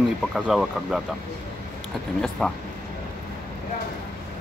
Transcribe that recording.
И показала когда-то это место.